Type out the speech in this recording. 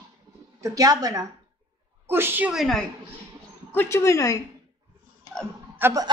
तो क्या बना? कुछ भी नहीं, कुछ भी नहीं। अब।